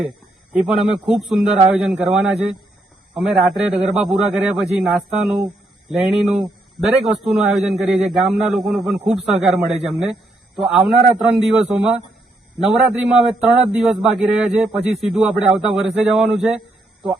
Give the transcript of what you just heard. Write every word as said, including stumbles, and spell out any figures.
એ પણ અમે ખૂબ સુંદર આયોજન કરવાના છે. અમે રાત્રે ગરબા પૂરા કર્યા પછી નાસ્તાનું, લેણીનું, દરેક વસ્તુનું આયોજન કરીએ છીએ. ગામના લોકોનો પણ ખૂબ સહકાર મળે છે અમને. તો આવનારા ત્રણ દિવસોમાં, નવરાત્રીમાં હવે ત્રણ જ દિવસ બાકી રહ્યા છે, પછી સીધું આપણે આવતા વર્ષે જવાનું છે. તો.